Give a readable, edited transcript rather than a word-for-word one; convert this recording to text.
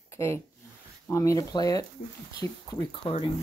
Okay, want me to play it? Keep recording.